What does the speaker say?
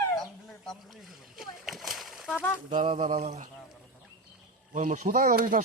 বাবা। দাঁড়া দাঁড়া দাঁড়া, ওই সুতায় ধরিস না।